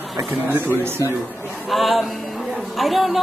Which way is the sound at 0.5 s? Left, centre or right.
Right.